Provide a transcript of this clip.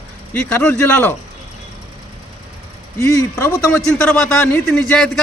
ఈ కర్నూలు జిల్లాలో. ఈ ప్రభుత్వం వచ్చిన తర్వాత నీతి నిజాయితీగా.